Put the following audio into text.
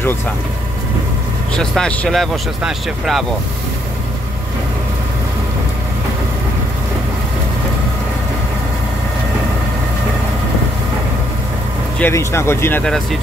Rzuca. 16 lewo, 16 w prawo. 9 na godzinę teraz jedzie.